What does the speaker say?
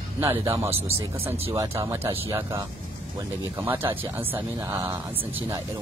Ina da dama sosai kasancewa ta matashi haka, wanda bai kamata a ce an same ni a an tsinci na irin.